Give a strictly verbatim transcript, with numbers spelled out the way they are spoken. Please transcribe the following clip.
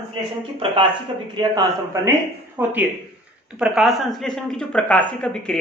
संश्लेषण की प्रकाशिक अभिक्रिया कहाँ संपन्न होती है? तो प्रकाश संश्लेषण की जो प्रकाशिक अभिक्रिया।